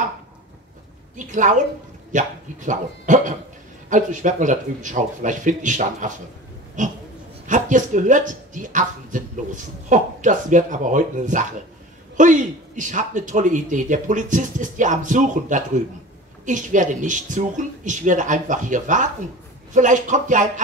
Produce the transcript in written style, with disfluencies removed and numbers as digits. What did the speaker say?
Die klauen? Ja, die klauen. Also ich werde mal da drüben schauen, vielleicht finde ich da einen Affe. Oh, habt ihr es gehört? Die Affen sind los. Oh, das wird aber heute eine Sache. Hui, ich habe eine tolle Idee. Der Polizist ist ja am Suchen da drüben. Ich werde nicht suchen, ich werde einfach hier warten. Vielleicht kommt ja ein